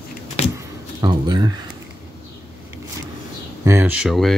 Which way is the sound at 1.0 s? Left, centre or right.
Centre.